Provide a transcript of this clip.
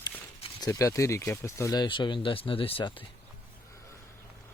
Це п'ятий рік, я представляю, що він дасть на 10-й.